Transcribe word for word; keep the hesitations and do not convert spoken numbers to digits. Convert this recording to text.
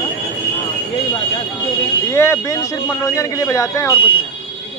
यही बात है। ये बिन सिर्फ मनोरंजन के लिए बजाते हैं और कुछ नहीं।